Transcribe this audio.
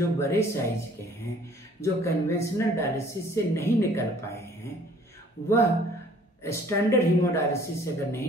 जो बड़े साइज के हैं, जो कन्वेंशनल डायलिसिस से नहीं निकल पाए हैं, वह स्टैंडर्ड हीमोडायलिसिस अगर नहीं।